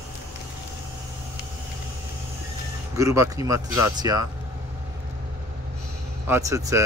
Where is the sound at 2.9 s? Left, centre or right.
Centre.